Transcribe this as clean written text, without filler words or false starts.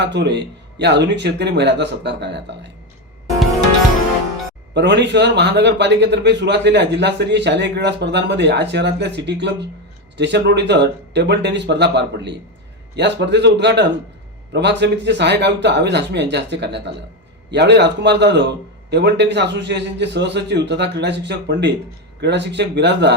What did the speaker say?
थोरे या आधुनिक शेतकरी महिलांचा सत्कार करण्यात आला आहे. परभणी शहर महानगरपालिकेतर्फे सुरू असलेल्या जिल्हास्तरीय शालेय क्रीडा स्पर्धांमध्ये आज शहरातल्या city club station road इथं टेबल टेनिस स्पर्धा पार पडली. या स्पर्धेचं उद्घाटन प्रभाग समितीचे सहाय्यक आयुक्त आवेज हाशमी यांच्या हस्ते करण्यात आलं. यावेळी राजकुमार जाधव, टेबल टेनिस असोसिएशनचे सहसचिव तथा क्रीडा शिक्षक पंडित, क्रीडा शिक्षक बिराजदार.